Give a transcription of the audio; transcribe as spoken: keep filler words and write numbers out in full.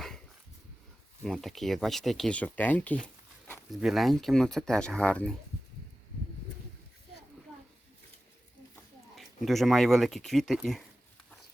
Ось такий, бачите, який жовтенький, з біленьким, ну це теж гарний. Дуже має великі квіти і.